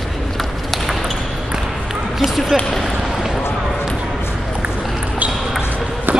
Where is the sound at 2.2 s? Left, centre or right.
Centre.